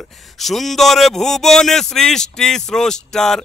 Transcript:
সুন্দর ভুবন সৃষ্টি স্রষ্টার।